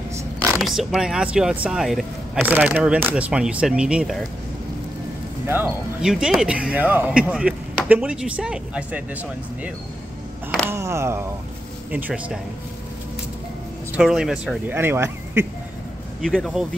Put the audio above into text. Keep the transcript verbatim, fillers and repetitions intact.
You said, when I asked you outside, I said I've never been to this one. You said me neither. No. You did. No. Then what did you say? I said this one's new. Oh, interesting. Totally misheard you. Anyway, you get the whole view.